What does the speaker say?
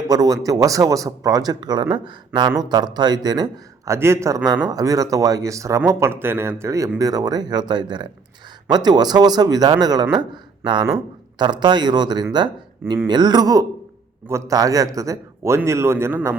ಬರುವಂತೆ ಹೊಸ ಹೊಸ ಪ್ರಾಜೆಕ್ಟ್ಗಳನ್ನು ನಾನು ತರ್ತಾ ಇದ್ದೇನೆ. ಅದೇ ಥರ ನಾನು ಅವಿರತವಾಗಿ ಶ್ರಮ ಪಡ್ತೇನೆ ಅಂತೇಳಿ MDರವರೇ ಹೇಳ್ತಾ ಇದ್ದಾರೆ. ಮತ್ತು ಹೊಸ ಹೊಸ ವಿಧಾನಗಳನ್ನು ನಾನು ತರ್ತಾ ಇರೋದರಿಂದ ನಿಮ್ಮೆಲ್ರಿಗೂ ಗೊತ್ತಾಗೇ ಆಗ್ತದೆ. ಒಂದಿಲ್ಲ ಒಂದಿನ ನಮ್ಮ.